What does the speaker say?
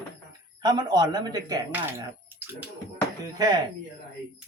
ถ้ามันอ่อนแล้วมันจะแกะง่ายนะครับ คือแค่